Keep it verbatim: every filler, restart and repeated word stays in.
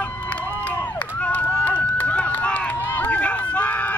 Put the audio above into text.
You got five!